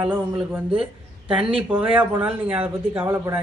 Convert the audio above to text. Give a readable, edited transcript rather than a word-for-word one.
உங்களுக்கு வந்து தண்ணி புகையாக போனாலும் நீங்கள் அதை பற்றி கவலைப்படாதீங்க.